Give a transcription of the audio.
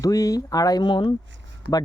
2-2.5 মণ বা।